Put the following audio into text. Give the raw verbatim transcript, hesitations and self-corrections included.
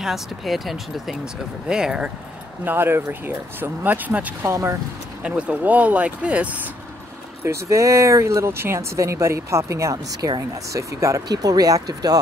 Has to pay attention to things over there, not over here. So much, much calmer. And with a wall like this, there's very little chance of anybody popping out and scaring us. So if you've got a people reactive dog,